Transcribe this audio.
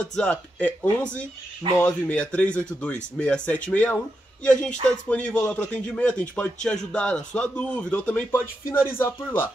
WhatsApp é 11 96382 6761 e a gente está disponível lá para atendimento, a gente pode te ajudar na sua dúvida ou também pode finalizar por lá.